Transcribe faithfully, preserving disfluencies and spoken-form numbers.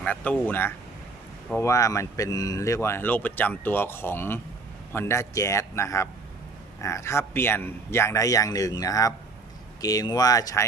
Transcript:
ละตู้นะ เพราะว่ามันเป็นเรียกว่าโรคประจำตัวของ Honda Jazz นะครับ ถ้าเปลี่ยนอย่างใดอย่างหนึ่งนะครับ เกรงว่าใช้